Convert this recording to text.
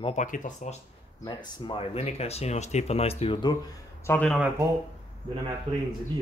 Ma paketa sa është me smile, një ka shini është tepër nice të ju duk. Qa dojna me po? Dojna me pri në zili.